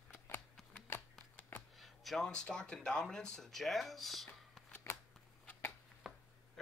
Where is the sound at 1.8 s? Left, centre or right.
Centre.